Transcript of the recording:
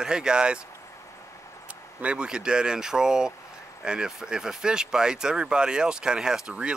Hey guys, maybe we could dead end troll, and if a fish bites, everybody else kind of has to reel.